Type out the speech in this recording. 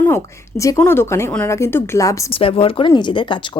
হোক, যে কোনো দোকানে ওনারা কিন্তু গ্লাভস ব্যবহার করে নিজেদের কাজ করে।